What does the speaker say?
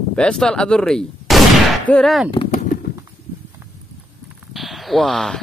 Pistol Aduri. Keren. Wah.